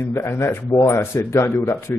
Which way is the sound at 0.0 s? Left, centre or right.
Left.